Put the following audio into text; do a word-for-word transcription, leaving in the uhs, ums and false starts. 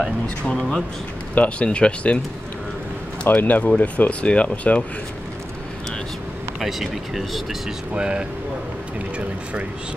In these corner lugs. That's interesting. I never would have thought to do that myself. No, it's basically because this is where you're going to be drilling through. So.